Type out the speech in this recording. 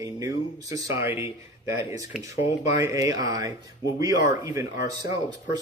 A new society that is controlled by AI, where we are even ourselves.